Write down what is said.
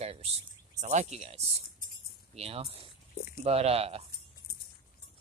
Because I like you guys, you know? But,